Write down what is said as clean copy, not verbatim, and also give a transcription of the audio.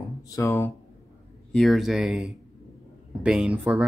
So here's a Bane for